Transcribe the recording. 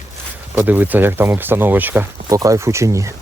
Подивитися, як там обстановочка, по кайфу чи ні.